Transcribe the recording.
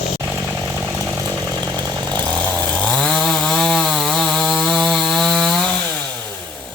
(no speech)